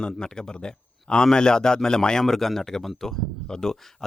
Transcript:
ಅಂತ ನಾಟಕ ಬರೆದೆ. ಆಮೇಲೆ ಅದಾದಮೇಲೆ ಮಾಯಾಮೃಗ ನಾಟಕ ಬಂತು ಅದು.